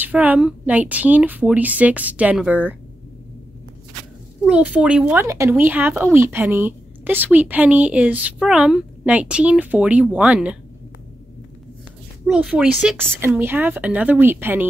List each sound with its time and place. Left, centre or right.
0.0 s a woman's voice: centre
4.5 s speech: centre
12.3 s a woman's voice: centre